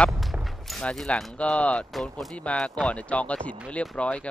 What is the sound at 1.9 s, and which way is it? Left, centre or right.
Fusillade, centre.